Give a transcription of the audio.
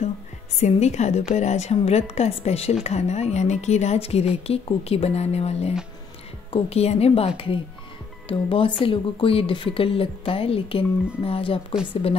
तो सिंधी खादों पर आज हम व्रत का स्पेशल खाना यानी कि राजगिरे की कोकी बनाने वाले हैं। कोकी यानी बाखरी। तो बहुत से लोगों को ये डिफ़िकल्ट लगता है, लेकिन मैं आज आपको इसे बना